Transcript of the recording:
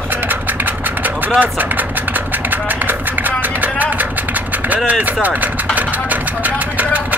Obraca. Jest centralnie teraz? Teraz jest tak. Tak, stawiamy i teraz.